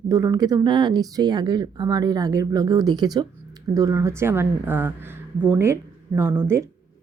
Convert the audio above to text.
দোলনকে তোমরা নিশ্চয়ই আমার এর আগের ব্লগেও দেখেছো। দোলন হচ্ছে আমার বোনের ননদের।